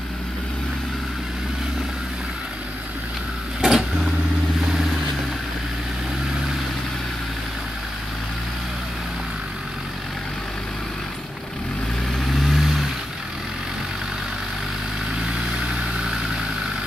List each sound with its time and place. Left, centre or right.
3.6 s vehicle: centre
12.2 s vehicle: centre